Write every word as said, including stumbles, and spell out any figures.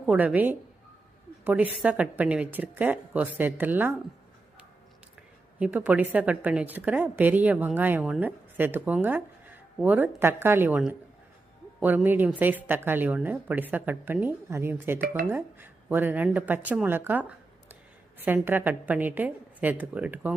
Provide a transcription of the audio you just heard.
கூடவே பொடிசாக கட் பண்ணி வச்சுருக்க கோஸ் சேர்த்துடலாம். இப்போ பொடிசாக கட் பண்ணி வச்சுருக்கிற பெரிய வெங்காயம் ஒன்று சேர்த்துக்கோங்க. ஒரு தக்காளி ஒன்று, ஒரு மீடியம் சைஸ் தக்காளி ஒன்று பொடிசாக கட் பண்ணி அதையும் சேர்த்துக்கோங்க. ஒரு ரெண்டு பச்சை மிளகா சென்டராக கட் பண்ணிவிட்டு சேர்த்து விட்டுக்கோங்க.